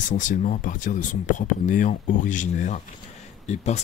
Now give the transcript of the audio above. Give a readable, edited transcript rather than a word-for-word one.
Essentiellement à partir de son propre néant originaire, et parce